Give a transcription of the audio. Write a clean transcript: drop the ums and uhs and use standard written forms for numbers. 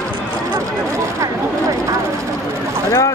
안녕.